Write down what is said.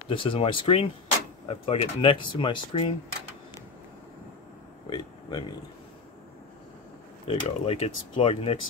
This is my screen. I plug it next to my screen. Wait, let me, there you go, like it's plugged next